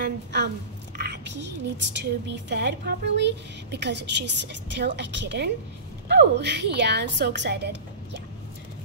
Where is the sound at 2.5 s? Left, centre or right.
Right.